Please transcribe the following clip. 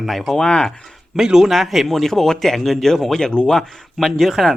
ไหน เพราะว่าไม่รู้นะ เห็นโหมดนี้เขาบอกว่าแจกเงินเยอะผมก็อยากรู้ว่ามันเยอะขนาด